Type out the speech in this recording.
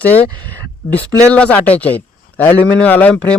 डिस्प्लेलाच attach आहेत. Aluminium alloy frame.